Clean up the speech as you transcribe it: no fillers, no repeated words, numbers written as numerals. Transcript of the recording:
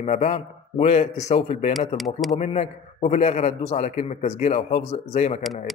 فيما بعد، وتستوفي البيانات المطلوبة منك، وفي الآخر هتدوس على كلمة تسجيل أو حفظ زي ما كان.